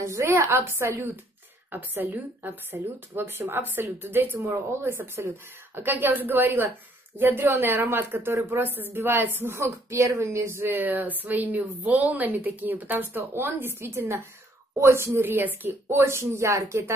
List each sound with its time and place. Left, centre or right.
0.0 s a woman's voice: right